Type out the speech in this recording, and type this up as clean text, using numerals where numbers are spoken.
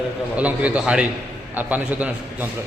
অলঙ্কৃত হাড়ি আর পানি শোধনের যন্ত্র।